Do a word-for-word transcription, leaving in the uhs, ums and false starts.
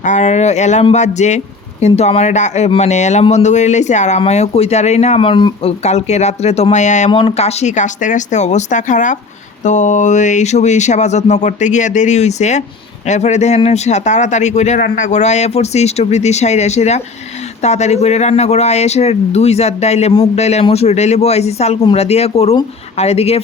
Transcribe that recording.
আর alarm বাজছে, কিন্তু আমার মানে অ্যালার্ম বন্ধ করে লাইছে। আর আমায়ও কইতারেই না, আমার কালকে রাত্রে তো মাইয়া এমন কাশি, কাশতে কাশতে অবস্থা খারাপ। তো এইসবই সেবা যত্ন করতে গিয়া দেরি হইছে। এরপরে দেখেন তাড়াতাড়ি করে রান্না করে আয়া পড়ছি, ইষ্টপ্রীতি সাইরা সেরা তাড়াতাড়ি করে রান্না করে আয়া এসে দুই জাত ডাইলে, মুগ ডাইলে আর মসুর ডাইলে বয়াইছি, চাল কুমড়া দিয়ে করুম। আর এদিকে।